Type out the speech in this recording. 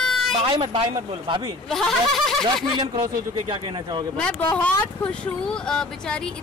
Bye मत, bye मत बोलो भाभी। 10 मिलियन क्रॉस हो चुके, क्या कहना चाहोगे? मैं बहुत खुश हूँ। बेचारी।